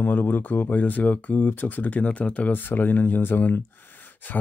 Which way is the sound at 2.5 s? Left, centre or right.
Left.